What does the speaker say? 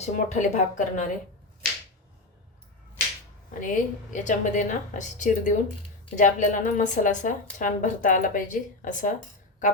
असे मोठाले भाग करणार आहे आणि याच्यामध्ये ना अशी चीर देऊन, म्हणजे आपल्याला ना मसाला असा छान भरता आला पाहिजे असा.